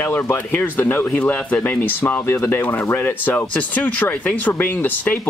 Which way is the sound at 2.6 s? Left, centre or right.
Left.